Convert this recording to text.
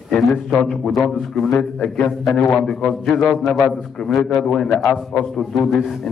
In this church, we don't discriminate against anyone because Jesus never discriminated when he asked us to do this.